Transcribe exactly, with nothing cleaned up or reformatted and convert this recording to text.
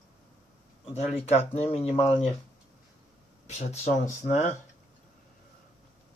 Delikatnie, minimalnie przetrząsnę.